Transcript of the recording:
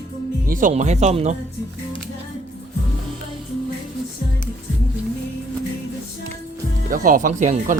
นี่ส่งมาให้ซ่อมเนาะ เดี๋ยวขอฟังเสียงก่อน